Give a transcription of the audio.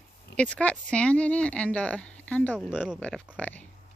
It's got sand in it and a little bit of clay.